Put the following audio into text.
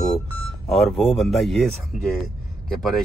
हो और वो बंदा ये समझे कि परेशान।